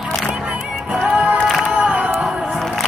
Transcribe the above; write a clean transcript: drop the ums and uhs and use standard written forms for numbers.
If it goes.